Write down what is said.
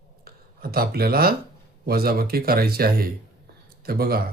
आता आपल्याला वजाबाकी करायची आहे. तर बघा.